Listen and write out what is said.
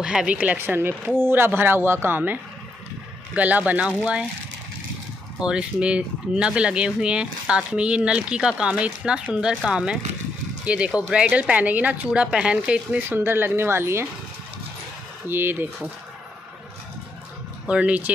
Heavy collection में पूरा भरा हुआ काम है, गला बना हुआ है और इसमें नग लगे हुए हैं, साथ में ये नलकी का काम है, इतना सुंदर काम है। ये देखो ब्राइडल पहनेगी ना, चूड़ा पहन के इतनी सुंदर लगने वाली है। ये देखो, और नीचे।